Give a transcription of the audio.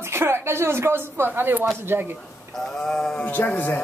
Crack. That shit was gross as fuck. I need to wash the jacket. Whose jacket is that?